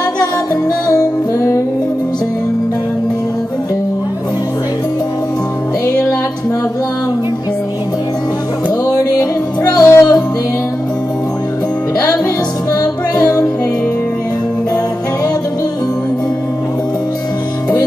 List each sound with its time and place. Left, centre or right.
0.8 s music: left
8.9 s music: left
12.8 s music: left